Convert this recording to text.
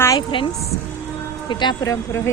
Hi friends, Pithapuram.